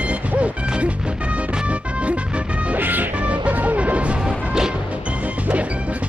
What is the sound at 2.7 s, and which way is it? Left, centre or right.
Music, right.